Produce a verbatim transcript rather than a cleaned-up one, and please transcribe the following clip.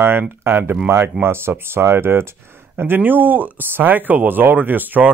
And the magma subsided, and the new cycle was already started.